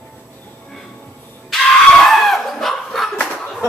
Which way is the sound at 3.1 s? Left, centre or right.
Left.